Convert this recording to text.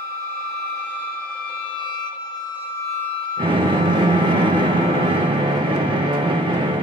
(no speech)